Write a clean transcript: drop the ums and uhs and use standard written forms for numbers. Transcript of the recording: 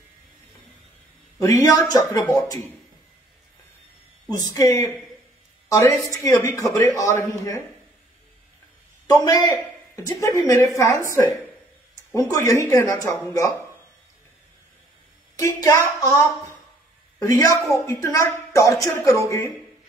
रिया चक्रवर्ती, उसके अरेस्ट की अभी खबरें आ रही हैं, तो मैं जितने भी मेरे फैंस हैं उनको यही कहना चाहूंगा कि क्या आप रिया को इतना टॉर्चर करोगे?